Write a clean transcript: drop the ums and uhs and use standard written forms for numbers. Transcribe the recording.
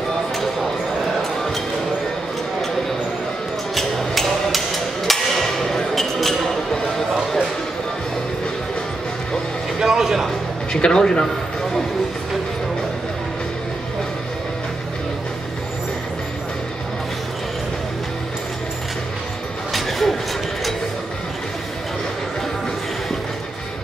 Činka naložena. Činka naložena.